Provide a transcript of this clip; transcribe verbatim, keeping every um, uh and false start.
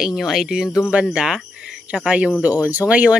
Inyo ay yung doon banda, tsaka yung doon. So ngayon,